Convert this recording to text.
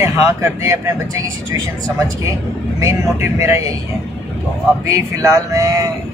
हाँ कर दे अपने बच्चे की सिचुएशन समझ के। मेन मोटिव मेरा यही है। तो अभी फ़िलहाल मैं।